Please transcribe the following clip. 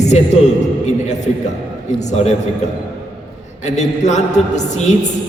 Settled in Africa, in South Africa. And they planted the seeds.